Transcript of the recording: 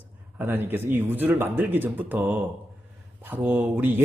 하나님께서 이 우주를 만들기 전부터 바로 우리